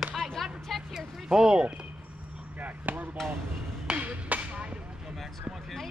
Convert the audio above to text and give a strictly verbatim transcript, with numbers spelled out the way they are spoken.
All right, gotta protect here. Three, Full. Okay, four the ball. Go, Max. Come on, kid.